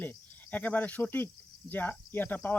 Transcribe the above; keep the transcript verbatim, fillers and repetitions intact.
একেবারে সঠিক যে ইয়াটা পাওয়া।